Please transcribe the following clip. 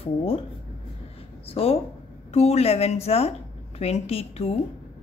4. So 2 11s are 22.